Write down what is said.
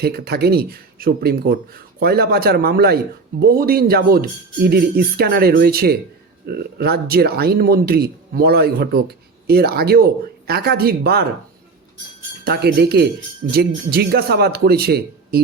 থাকেনি supreme court. কয়লা পাচার মামলায় বহুদিন যাবৎ ইডির স্ক্যানারে রয়েছে রাজ্যের আইনমন্ত্রী মলয় ঘটক। এর আগেও একাধিকবার তাকে ডেকে জিজ্ঞাসাবাদ করেছে।